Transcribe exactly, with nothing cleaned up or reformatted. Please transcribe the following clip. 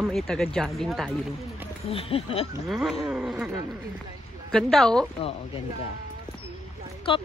May taga-jogging tayo. Mm. Ganda oh. Oo, ganda.